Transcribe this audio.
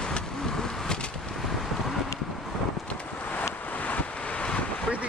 Where's the